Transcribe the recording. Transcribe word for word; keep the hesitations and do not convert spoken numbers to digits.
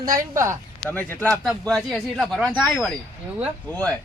થાય ને બા. તમે જેટલા હપ્તા બાકી હશે એટલા ભરવાના થાય વળી. એવું એમ? ઓય.